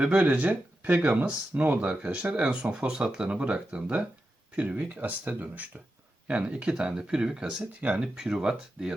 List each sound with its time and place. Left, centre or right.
0.0 s speech: centre
7.6 s speech: right